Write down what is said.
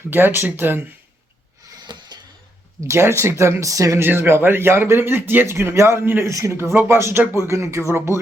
Gerçekten gerçekten sevineceğiniz bir haber. Yarın benim ilk diyet günüm. Yarın yine 3 günlük bir vlog başlayacak. Bu günlük vlog, bu.